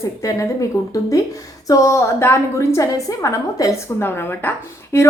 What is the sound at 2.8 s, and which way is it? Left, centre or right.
Speech, left.